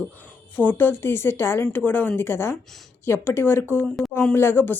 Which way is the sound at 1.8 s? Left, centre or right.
Left.